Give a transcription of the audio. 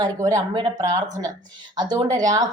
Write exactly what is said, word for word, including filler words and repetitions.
ഒരമ്മയുടെ പ്രാർത്ഥന. അതുകൊണ്ട് രാഹുൽ.